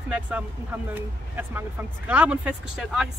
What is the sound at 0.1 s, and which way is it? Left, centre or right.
Speech, centre.